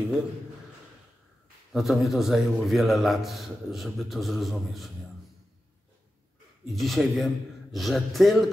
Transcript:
No to mnie to zajęło wiele lat, żeby to zrozumieć. Nie? I dzisiaj wiem, że tylko